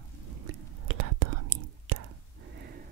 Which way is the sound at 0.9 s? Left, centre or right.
Right.